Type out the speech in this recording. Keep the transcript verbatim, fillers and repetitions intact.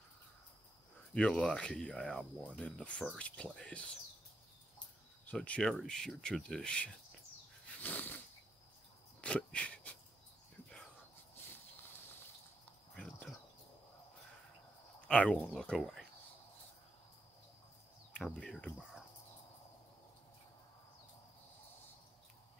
You're lucky you have one in the first place. So cherish your tradition. Please. And uh, I won't look away. I'll be here tomorrow.